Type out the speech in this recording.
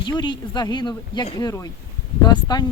Юрій загинув як герой до останнього.